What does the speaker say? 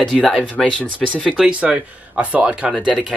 You that information specifically, so I thought I'd kind of dedicate